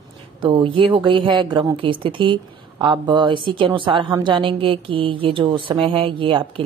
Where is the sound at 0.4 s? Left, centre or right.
Right.